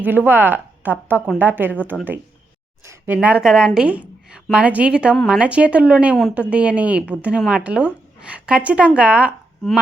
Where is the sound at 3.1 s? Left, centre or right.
Centre.